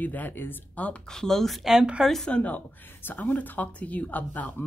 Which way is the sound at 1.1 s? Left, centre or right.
Centre.